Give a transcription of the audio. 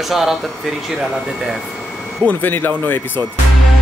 Așa arată fericirea la DTF. Bun venit la un nou episod!